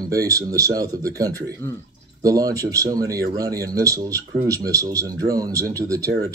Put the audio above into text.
Base in the south of the country. The launch of so many Iranian missiles, cruise missiles, and drones into the territory.